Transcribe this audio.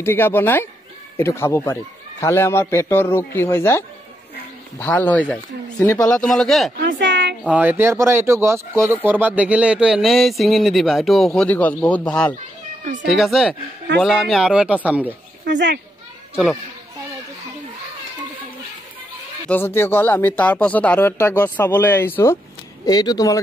পিটিকা বনাই এইটো খাব পাৰি। খালে আমাৰ পেটৰ ৰোগ কি হৈ যায়? ভাল হৈ যায়। চিনি পালা তোমালোকে? অ, এতিয়াৰ পৰা এইটো গছ ক'ৰবাত দেখিলে এইটো এনেই ছিঙি নিদিবা, এইটো ঔষধি গছ, বহুত ভাল। ঠিক আছে, ব'লা আমি আৰু এটা চামগে। চলো। ছাত্ৰ ছাত্ৰীসকল, আমি তাৰ পাছত আৰু এটা গছ চাবলৈ আহিছো। এইটো তোমালোকে।